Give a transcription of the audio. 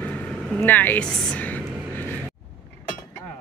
Nice.